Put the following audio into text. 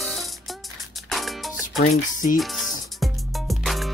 Spring seats.